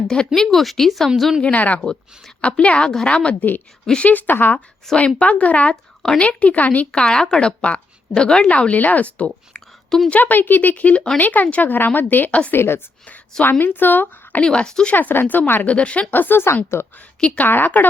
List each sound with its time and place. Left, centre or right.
0.1 s speech: centre
0.4 s speech: centre
1.4 s speech: left
4.1 s a woman's voice: left
4.9 s speech: left
6.9 s a woman's voice: centre; by 12.4 s left
12.5 s a woman's voice: left
14.4 s speech: centre
14.9 s a woman's voice: left
15.7 s speech: centre
16.7 s a woman's voice: left
17.2 s speech: centre
17.4 s a woman's voice: left